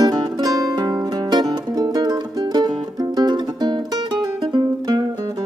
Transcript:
(no speech)